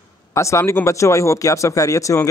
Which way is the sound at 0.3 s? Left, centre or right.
Left.